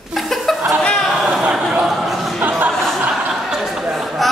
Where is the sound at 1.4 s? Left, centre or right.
Centre.